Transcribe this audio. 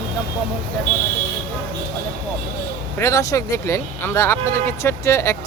Income কম হয়েছে এখন, আগের থেকে অনেক কম। প্রিয় দর্শক, দেখলেন আমরা আপনাদেরকে ছোট্ট একটা।